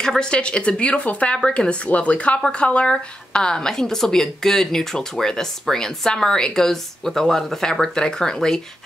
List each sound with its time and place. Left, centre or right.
0.0 s a woman's voice: centre